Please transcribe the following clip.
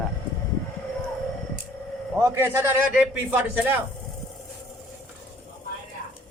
โอเค ใช้ได้แล้ว เดี๋ยวปิดไฟเสร็จแล้ว